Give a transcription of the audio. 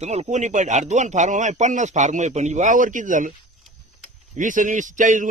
तुम्हाला कोणी पाहिजे? अरे दोन फार्म आहे, 50 फार्म आहे, पण वावर किती झालं? 20 आणि 20 40.